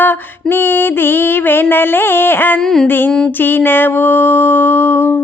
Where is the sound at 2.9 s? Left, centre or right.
Left.